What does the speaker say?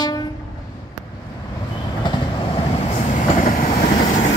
(no speech)